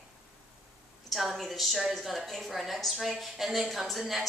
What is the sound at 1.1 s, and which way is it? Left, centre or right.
Speech, centre.